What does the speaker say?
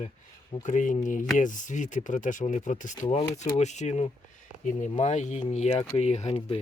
В Україні є звіти про те, що вони протестували цю вощину, і немає ніякої ганьби.